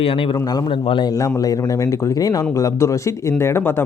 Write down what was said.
அனைவரும் நலமுடன் வாழ எல்லாம் வல்ல இறைவனை வேண்டிக் கொள்கிறேன். நான் உங்கள் அப்துல் ரஷீத். இந்த இடம் பார்த்தா.